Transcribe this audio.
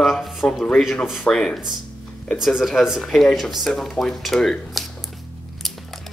From the region of France. It says it has a pH of 7.2.